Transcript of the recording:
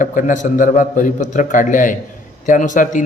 करण्यासंदर्भात परिपत्रक काढले आहे. त्यानुसार 3.